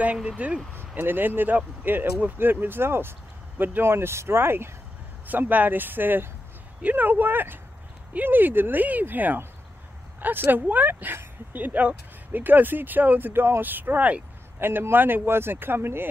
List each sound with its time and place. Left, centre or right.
0.4 s speech: right
0.7 s speech: right
3.9 s speech: right
5.2 s speech: right
13.3 s speech: right
13.6 s speech: right
14.6 s speech: right